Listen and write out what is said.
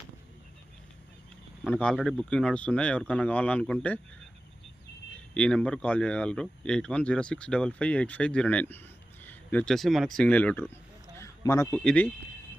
మనకు already booking నడుస్తున్నాయి. ఎవరికైనా కావాలనుకుంటే ఈ నెంబర్ కాల్ చేయగలరు, 8106558509. ఇది వచ్చేసి మనకు సింగిల్ ఎలివేటర్. మనకు ఇది.